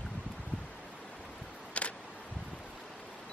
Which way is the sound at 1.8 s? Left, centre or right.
Left.